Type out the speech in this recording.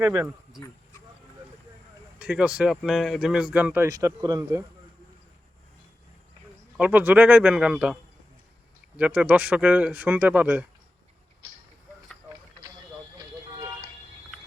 গাইবেন? জি। ঠিক আছে, আপনি রিমিক্স গানটা স্টার্ট করেন তো। অল্প জোরে গাইবেন গানটা, যাতে দর্শকে শুনতে পারে।